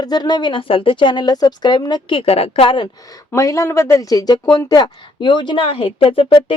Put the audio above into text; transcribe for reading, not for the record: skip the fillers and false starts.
जर नवीन असाल तर चॅनलला सबस्क्राईब नक्की करा, कारण महिलांबद्दलचे जे कोणत्या योजना आहेत त्याचं प्रत्येक.